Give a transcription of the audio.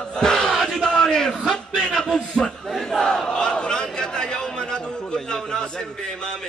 ताजदार खत्म नबुव्वत। और कुरान कहता है यौम नदऊ कुल्ला उनासिम बेइमामिहिम।